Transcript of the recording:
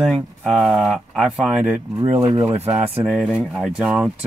I find it really, really fascinating. I don't.